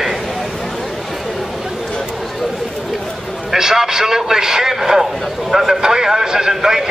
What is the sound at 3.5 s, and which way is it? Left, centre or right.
A man's voice, centre.